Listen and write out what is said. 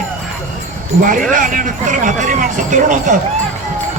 वारीला आल्यानंतर म्हातारी माणसं तरुण होतात.